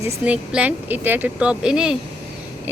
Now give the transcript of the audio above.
Snake plant, এটা একটা টব এনে।